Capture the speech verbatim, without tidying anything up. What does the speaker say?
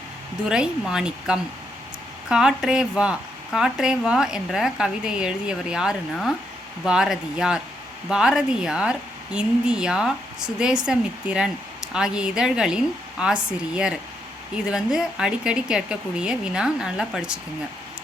துரை மாணிக்கம். காற்றே வா காற்றே வா என்ற கவிதை எழுதியவர் யாருன்னா பாரதியார். பாரதியார் இந்தியா, சுதேசமித்திரன் ஆகிய இதழ்களின் ஆசிரியர். இது வந்து அடிக்கடி கேட்கக்கூடிய வினா, நல்லா படிச்சுக்குங்க.